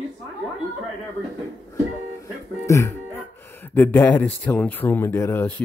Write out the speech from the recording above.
We tried everything. The dad is telling Truman that she